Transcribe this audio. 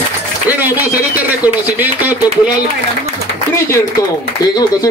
Bueno, vamos a hacer este reconocimiento al popular Bridgerton, que venga a buscar su